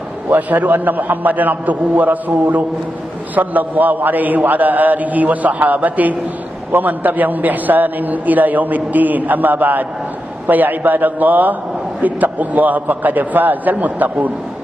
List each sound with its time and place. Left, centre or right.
0.4 s a man's voice: right